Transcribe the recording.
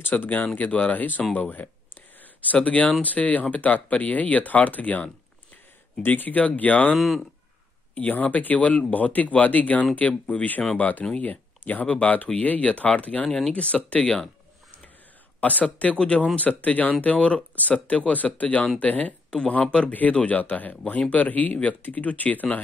सद्ज्ञान के द्वारा ही संभव है। सद्ज्ञान से यहाँ पे तात्पर्य है यथार्थ ज्ञान। देखिएगा, ज्ञान यहाँ पे केवल भौतिकवादी ज्ञान के विषय में बात नहीं हुई है, यहाँ पे बात हुई है यथार्थ ज्ञान यानी कि सत्य ज्ञान। असत्य को जब हम सत्य जानते हैं और सत्य को असत्य जानते हैं तो वहां पर भेद हो जाता है। वहीं पर ही व्यक्ति की जो चेतना है।